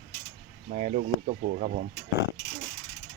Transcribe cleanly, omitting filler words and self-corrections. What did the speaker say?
แม่ลูกลูกตัวผู้ครับผม